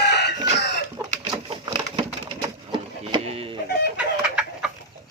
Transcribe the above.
โอเค